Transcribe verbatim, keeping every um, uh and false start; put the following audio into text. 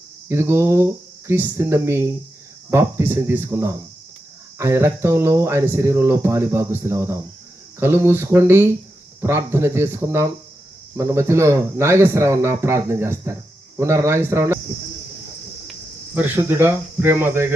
ఇదిగో క్రీస్తు నమ్మి బాప్తీసం తీసుకుందాం. ఆయన రక్తంలో, ఆయన శరీరంలో పాలి భాగస్తులు అవుదాం. కళ్ళు మూసుకోండి, ప్రార్థన చేసుకుందాం. మన మధ్యలో నాగేశ్వరరావు అన్న ప్రార్థన చేస్తారు. ఉన్నారు నాగేశ్వరరావు అన్న? పరిశుద్ధుడా, ప్రేమ దయగ.